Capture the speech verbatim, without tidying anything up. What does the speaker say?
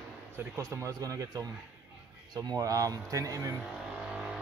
So the customer is gonna get some some more um ten millimeter.